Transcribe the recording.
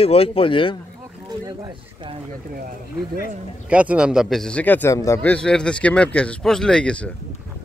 Λίγο, όχι πολύ. Κάτσε να μου τα πεις εσύ, κάτσε να μου τα πεις. Ήρθες και με έπιασες. Πώς λέγεσαι;